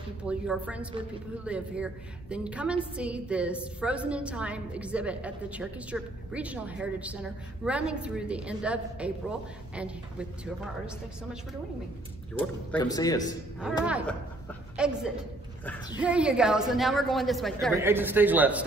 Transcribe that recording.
People you're friends with, people who live here, then come and see this Frozen in Time exhibit at the Cherokee Strip Regional Heritage Center running through the end of April, and with two of our artists. Thanks so much for joining me. You're welcome. Thank you. Come see us. All right. Exit. There you go. So now we're going this way. There. Exit stage left.